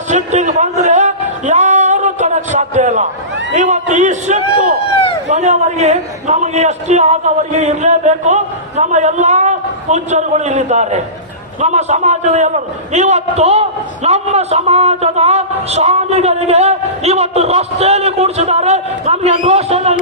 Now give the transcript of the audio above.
ಸಿಟ್ಟಿಗೆ ಬಂದ್ರೆ ಯಾರು ತಡಕ್ ಸಾಧ್ಯ ಇಲ್ಲ. ಇವತ್ತು ಈ ಸಿಟ್ಟು ಕೊನೆಯವರೆಗೆ ನಮಗೆ ಎಸ್ಟಿ ಆದವರಿಗೆ ಇರಲೇಬೇಕು. ನಮ್ಮ ಎಲ್ಲ ಪೂಜ್ಯರುಗಳು ಇಲ್ಲಿದ್ದಾರೆ, ನಮ್ಮ ಸಮಾಜದ ಎಲ್ಲರೂ. ಇವತ್ತು ನಮ್ಮ ಸಮಾಜದ ಸ್ವಾಮಿಗಳಿಗೆ ಇವತ್ತು ರಸ್ತೆಯಲ್ಲಿ ಕೂಡಿಸಿದ್ದಾರೆ. ನಮಗೆ ರೋಷ.